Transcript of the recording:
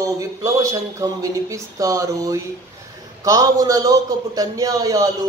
విప్లవ శంఖం వినిపిస్తారోయ్. కావున లోకపుటన్యాయాలు.